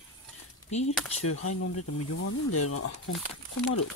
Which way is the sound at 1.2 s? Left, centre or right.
Left.